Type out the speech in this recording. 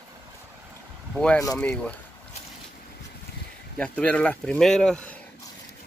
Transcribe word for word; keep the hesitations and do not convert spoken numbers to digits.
Bueno, amigos, ya estuvieron las primeras.